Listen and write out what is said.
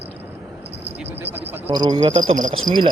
Four wheel yata to, malakas mila.